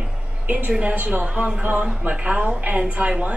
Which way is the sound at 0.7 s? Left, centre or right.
Right.